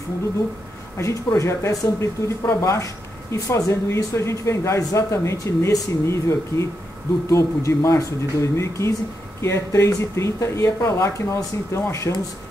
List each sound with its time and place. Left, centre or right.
0.9 s speech: left